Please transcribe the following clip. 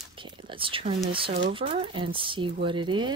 Okay, let's turn this over and see what it